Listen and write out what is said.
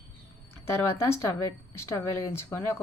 తర్వాత స్టవ్ వెలిగించుకొని ఒక